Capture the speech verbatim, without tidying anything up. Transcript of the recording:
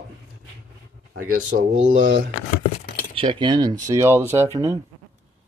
I guess so. We'll uh, check in and see y'all this afternoon.